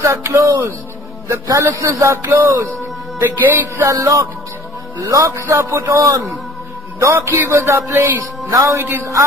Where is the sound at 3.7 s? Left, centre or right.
Right.